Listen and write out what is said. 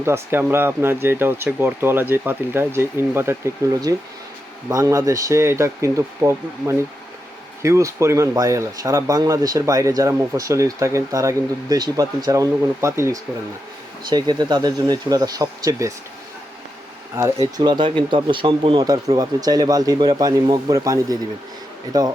তো আজকে আমরা আপনার যেটা হচ্ছে গর্তওয়ালা যে পাতিলটা, যে ইনভার্টার টেকনোলজি, বাংলাদেশে এটা কিন্তু মানে হিউজ পরিমাণ ভাইরাল। সারা বাংলাদেশের বাইরে যারা মফস্বল ইউজ থাকেন তারা কিন্তু দেশি পাতিল ছাড়া অন্য কোনো পাতিল ইউজ করেন না। সেই ক্ষেত্রে তাদের জন্য এই চুলাটা সবচেয়ে বেস্ট। আর এই চুলাটা কিন্তু আপনার সম্পূর্ণ ওয়াটারপ্রুফ, আপনি চাইলে বালতি ভরে পানি, মগ ভরে পানি দিয়ে দিবেন। এটা।